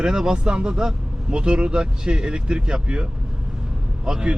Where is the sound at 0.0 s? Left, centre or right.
Centre.